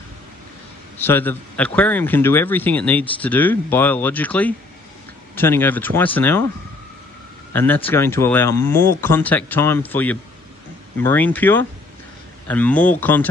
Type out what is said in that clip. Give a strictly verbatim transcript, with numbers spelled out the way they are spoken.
So the aquarium can do everything it needs to do biologically, turning over twice an hour, and that's going to allow more contact time for your MarinePure and more contact.